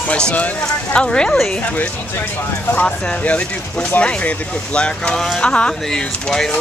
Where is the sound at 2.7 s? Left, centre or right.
Left.